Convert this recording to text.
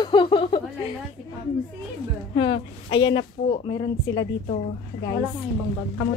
Wala na, si Papo Sib. Ayan na po, mayroon sila dito, guys. Wala kang ibang bag. Kamu.